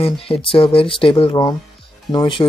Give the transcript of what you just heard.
It's a very stable ROM, no issues.